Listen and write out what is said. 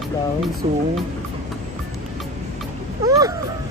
Daw. Heesung.